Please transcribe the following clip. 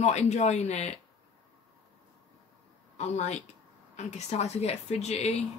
Not enjoying it. I'm like, I start to get fidgety.